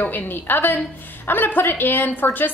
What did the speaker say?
In the oven. I'm gonna put it in for just